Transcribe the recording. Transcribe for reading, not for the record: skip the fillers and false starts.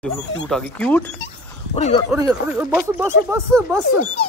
देख लो क्यूट आ गई, क्यूट। अरे यार, अरे यार, अरे यार, बस बस बस बस।